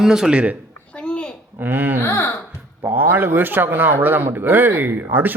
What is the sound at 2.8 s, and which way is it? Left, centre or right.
A man's voice, right.